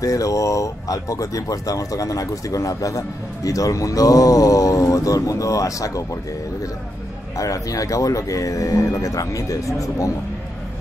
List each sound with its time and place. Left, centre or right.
0.0 s speech: left
7.3 s speech: left